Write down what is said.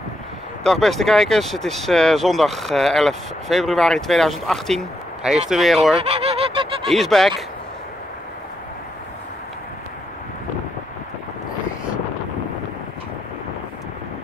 Dag beste kijkers, het is zondag 11 februari 2018. Hij is er weer hoor. He's back.